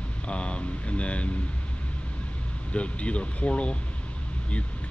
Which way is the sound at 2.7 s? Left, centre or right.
Left.